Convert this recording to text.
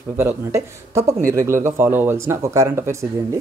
Prepare అవుతుందంటే తప్పక మీరు రెగ్యులర్గా ఫాలో అవ్వాల్సిన ఒక కరెంట్ అఫైర్స్ ఇది అండి.